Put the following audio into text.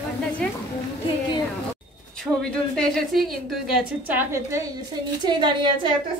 ঘুম থেকে ছবি তুলতে এসেছি, কিন্তু গেছে চা খেতে, এসে নিচেই দাঁড়িয়ে আছে এত।